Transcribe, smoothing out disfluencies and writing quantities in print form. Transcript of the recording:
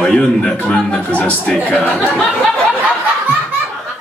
Jönnek, mennek az SZTK-ról.